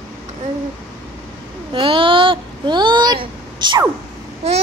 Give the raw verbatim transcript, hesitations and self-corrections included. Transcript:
Uh, uh, choo.